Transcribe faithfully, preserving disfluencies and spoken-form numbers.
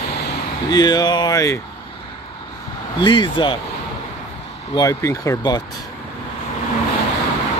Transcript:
Jaj. Lisa wiping her butt.